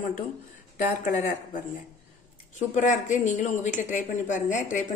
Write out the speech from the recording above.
மட்டும் டார்க் கலராக இருக்குது பாருங்கள். சூப்பராக இருக்குது. நீங்களும் உங்கள் வீட்டில் ட்ரை பண்ணி பாருங்கள். ட்ரை பண்ணி.